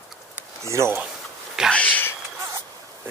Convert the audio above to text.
You know, guys.